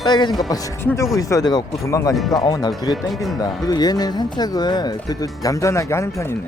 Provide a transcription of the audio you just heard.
빨개진 것 봐. 힘주고 있어야 돼갖고 도망가니까 나도 둘이 땡긴다. 그리고 얘는 산책을 그래도 얌전하게 하는 편이네.